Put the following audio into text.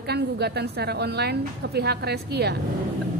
Gugatan secara online ke pihak Reski ya?